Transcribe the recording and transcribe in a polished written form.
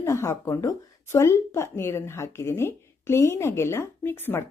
ಹಾಕ್ಕೊಂಡು ಸ್ವಲ್ಪ ನೀರನ್ನು ಹಾಕಿದ್ದೀನಿ. ಕ್ಲೀನಾಗೆಲ್ಲ ಮಿಕ್ಸ್.